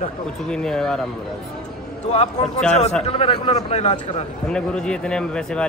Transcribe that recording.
कुछ भी नहीं आराम हो रहा है। तो आप कौन कौन से हॉस्पिटल में रेगुलर अपना इलाज करा रहे हैं? हमने गुरुजी इतने पैसे वाले।